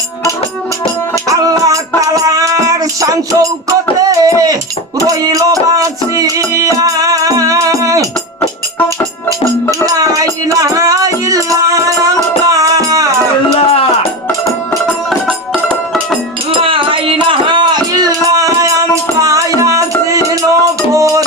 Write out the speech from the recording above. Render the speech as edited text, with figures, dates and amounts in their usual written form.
আল্লাহ তাআলার শান শৌকতে রইল বাঁচিয়া। লা ইলাহা ইল্লা আনতা, লা ইলাহা ইল্লা আনতা ইয়াসিন।